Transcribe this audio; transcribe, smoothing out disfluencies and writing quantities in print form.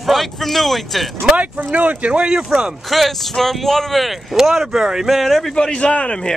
Mike from Newington. Mike from Newington. Where are you from? Chris from Waterbury. Waterbury, man, everybody's on him here.